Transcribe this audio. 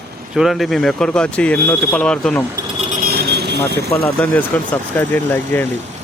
చూడండి, మేము ఎక్కడికో వచ్చి ఎన్నో తిప్పలు పడుతున్నాం. మా తిప్పలు అర్థం చేసుకొని సబ్స్క్రైబ్ చేయండి, లైక్ చేయండి.